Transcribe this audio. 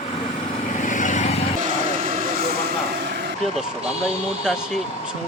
প্রিয় দর্শক, আমরা এই মুহূর্তে আছি।